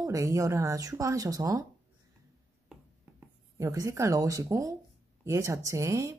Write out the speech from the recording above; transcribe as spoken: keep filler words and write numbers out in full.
레이어를 하나 추가하셔서 이렇게 색깔 넣으시고 얘 자체에.